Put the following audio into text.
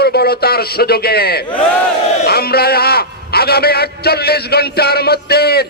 দুর্বলতার সুযোগে আমরা আগামী 48 ঘন্টার মধ্যে।